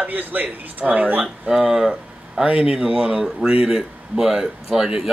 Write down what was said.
Years later, he's 21. All right, I ain't even want to read it, but fuck it.